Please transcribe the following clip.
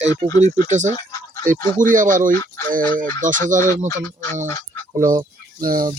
এই পুকুরই ফুটতেছে। এই পুকুরই আবার ওই 10,000-এর মতন হলো।